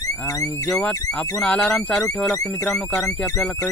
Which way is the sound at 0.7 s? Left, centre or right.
Left.